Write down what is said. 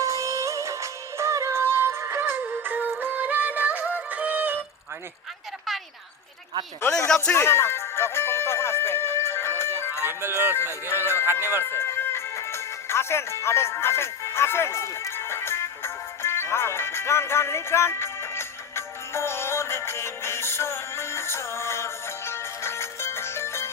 হয়নি। আমি তো এটা পারি না, এটা কি? আচ্ছা। রোলিং, যাচ্ছি। না, না, যখন কম তখন আসবেন। গিম্বেল খাটনি বাড়ছে। আসেন, হাঁটেন, আসেন, আসেন। হ্যাঁ, গান গান, লিপ গান। মনেতে ভীষণ।